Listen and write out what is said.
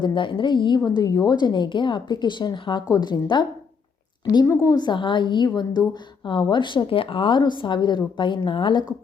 ಅಂದರೆ ಈ ಒಂದು ಯೋಜನೆಗೆ ಅಪ್ಲಿಕೇಶನ್ ಹಾಕೋದ್ರಿಂದ ನಿಮಗೂ ಸಹ ಈ ಒಂದು ವರ್ಷಕ್ಕೆ 6,000 ರೂಪಾಯಿ 4.